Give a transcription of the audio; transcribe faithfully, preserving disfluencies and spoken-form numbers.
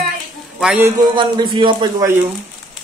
Wahyu iku kon review apa iku, Wahyu?